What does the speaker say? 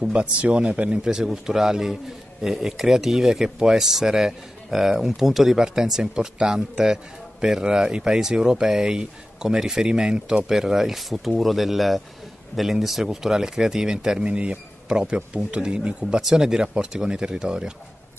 Incubazione per le imprese culturali e creative che può essere un punto di partenza importante per i paesi europei come riferimento per il futuro delle industrie culturali e creative in termini proprio appunto di incubazione e di rapporti con i territori.